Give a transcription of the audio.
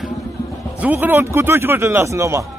Suchen und gut durchrütteln lassen nochmal.